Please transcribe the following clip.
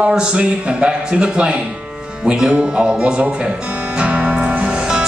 Hours sleep and back to the plane. We knew all was okay.